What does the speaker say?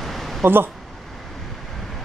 Allah.